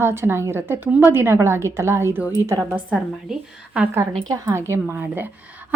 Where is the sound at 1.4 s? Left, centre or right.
Right.